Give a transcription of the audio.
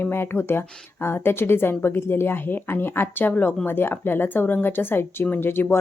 Mat होत्या त्याची design बघितलेली आहे. आणि आजच्या व्लॉगमध्ये आपल्याला चौरंगाच्या साईडची म्हणजे जी.